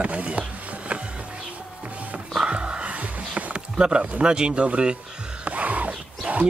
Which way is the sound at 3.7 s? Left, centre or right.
Right.